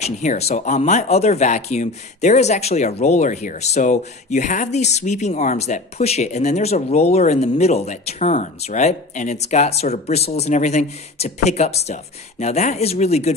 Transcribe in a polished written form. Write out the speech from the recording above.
Here. So on my other vacuum, there is actually a roller here. So you have these sweeping arms that push it, and then there's a roller in the middle that turns, right? And it's got sort of bristles and everything to pick up stuff. Now that is really good.